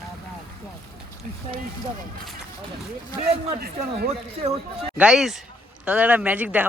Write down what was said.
Guys, তাদের একটা magic দেখা।